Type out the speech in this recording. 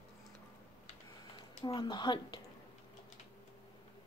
We're on the hunt.